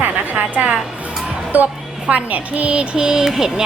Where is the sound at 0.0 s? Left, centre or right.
Right.